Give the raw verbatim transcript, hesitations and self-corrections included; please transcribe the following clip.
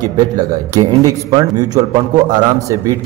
की बेट लगाई कि index fund mutual fund को आराम से बीट।